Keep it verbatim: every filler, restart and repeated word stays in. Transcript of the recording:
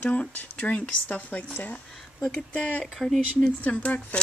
Don't drink stuff like that. Look at that Carnation Instant Breakfast.